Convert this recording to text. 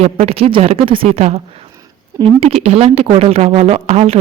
ఎప్పటికీ జరగదు సీత. ఇంటికి ఎలాంటి కోడలు రావాలో ఆల్రెడీ.